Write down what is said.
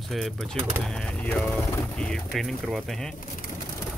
से बच्चे होते हैं या उनकी ट्रेनिंग करवाते हैं।